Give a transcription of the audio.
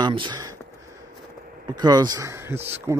Because it's going